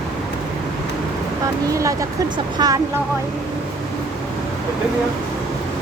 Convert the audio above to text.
ตอนนี้เราจะขึ้นสะพานลอย Den her.